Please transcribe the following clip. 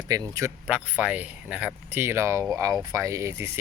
เป็นชุดปลั๊กไฟนะครับ ที่เราเอาไฟ ACC.